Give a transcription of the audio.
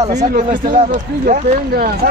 Sí, los que tienen rastrillo, vengan.